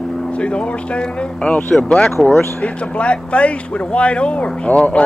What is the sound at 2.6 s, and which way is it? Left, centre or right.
Speech, left.